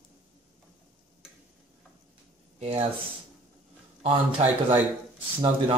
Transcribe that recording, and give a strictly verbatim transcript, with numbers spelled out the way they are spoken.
Yeah, it's on tight because I snugged it on.